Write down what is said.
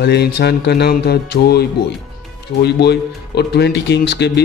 वाले इंसान का नाम था Joy boy. Joy boy और 20 किंग्स के बीच।